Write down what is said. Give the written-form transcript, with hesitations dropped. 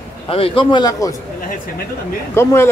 A ver, ¿cómo es la cosa? El cemento también. ¿Cómo es?